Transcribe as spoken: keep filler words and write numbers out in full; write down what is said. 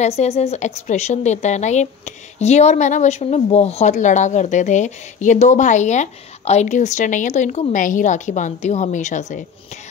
ऐसे ऐसे एक्सप्रेशन देता है ना ये ये और मैं ना बचपन में बहुत लड़ा करते थे। ये दो भाई हैं और इनकी सिस्टर नहीं है, तो इनको मैं ही राखी बांधती हूँ हमेशा से।